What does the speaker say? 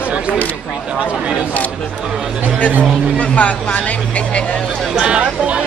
Search 33,000 videos. My name is HAL.